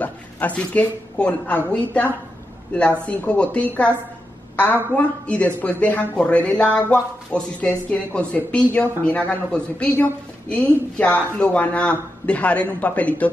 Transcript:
Así que con agüita, las 5 goticas, agua, y después dejan correr el agua, o si ustedes quieren con cepillo, también háganlo con cepillo, y ya lo van a dejar en un papelito.